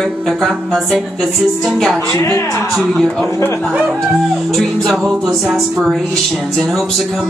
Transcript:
I say the system got you victim to your own mind. Dreams are hopeless aspirations and hopes are coming.